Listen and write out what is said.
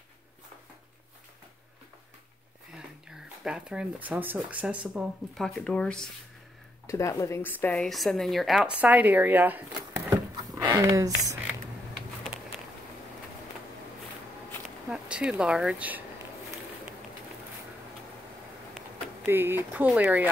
And your bathroom that's also accessible with pocket doors to that living space. And then your outside area is not too large. The pool area